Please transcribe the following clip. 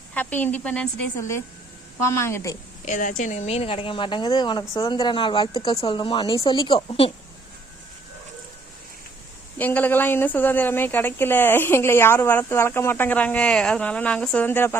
Happy independence day சொல்லு. போமாங்கிட்டு. ஏதாச்சும் எனக்கு மீன் கிடைக்க மாட்டேங்குது, உனக்கு சுதந்திர நாள் வாழ்த்துக்கள் சொல்லணுமா? நீ சொல்லிக்கோ. எங்களுக்கெல்லாம் இன்னும் சுதந்திரமே கிடைக்கல. எங்களை யாரும் வளர்க்க மாட்டேங்கிறாங்க. அதனால நாங்கள் சுதந்திர.